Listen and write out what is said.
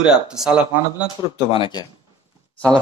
Ko'ryapti, salafani bilan turibdi mana aka.